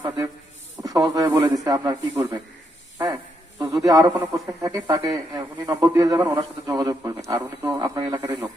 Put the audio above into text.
আপনাদের খুব সহজভাবে বলে দিচ্ছে আপনারা কি করবেন। হ্যাঁ, তো যদি আরো কোনো কোশ্চেন থাকে তাকে উনি নম্বর দিয়ে যাবেন, ওনার সাথে যোগাযোগ করবেন। আর উনি তো আপনার এলাকারই লোক।